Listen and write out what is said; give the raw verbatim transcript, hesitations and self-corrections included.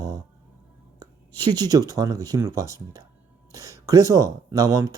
실질적으로 통하는 그 힘을 보았습니다. 그래서 나무아미타.